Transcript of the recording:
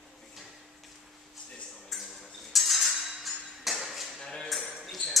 Néztem, hogy jól van ez. Mert nincsen.